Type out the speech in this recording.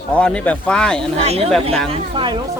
อ๋อ อันนี้แบบฝ้ายนะฮะ อันนี้แบบหนัง ฝ้ายโล